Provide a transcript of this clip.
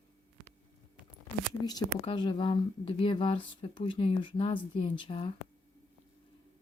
Oczywiście pokażę Wam dwie warstwy później już na zdjęciach.